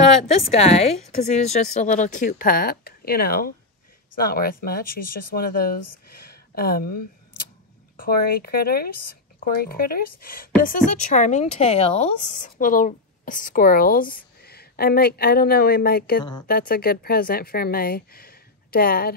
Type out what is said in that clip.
This guy, because he was just a little cute pup, you know, it's not worth much. He's just one of those Koorie critters. Koorie critters. This is a Charming Tails, little squirrels. I don't know, we might get, that's a good present for my dad.